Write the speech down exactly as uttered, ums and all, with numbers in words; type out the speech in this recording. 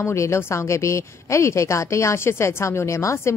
မှုတွေလှုပ်ဆောင်ခဲ့ပြီး အဲ့ဒီထဲက တစ်ရာရှစ်ဆယ့်ခြောက်မြို့နယ်မှာ စစ်